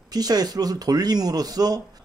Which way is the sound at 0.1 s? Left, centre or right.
Right.